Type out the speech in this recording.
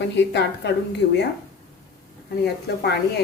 पण हे ताट काढून घेऊया आणि यातलं पाणी आहे.